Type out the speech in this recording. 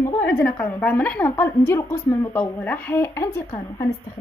الموضوع عندنا قانون. بعد ما نحن ندير القسمة المطولة، عندي قانون حنستخدم.